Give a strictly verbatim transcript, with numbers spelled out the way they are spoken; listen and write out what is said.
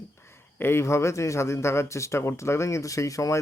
এইভাবে তিনি স্বাধীন থাকার চেষ্টা করতে লাগলেন, কিন্তু সেই সময়।